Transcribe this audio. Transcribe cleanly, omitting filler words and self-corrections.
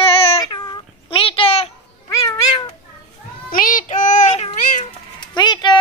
Meter. Meter. Meter.